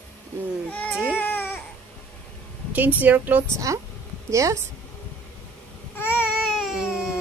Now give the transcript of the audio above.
See? Change your clothes, ah? Yes?